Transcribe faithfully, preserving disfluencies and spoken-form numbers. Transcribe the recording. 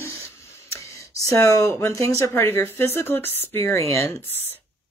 So when things are part of your physical experience,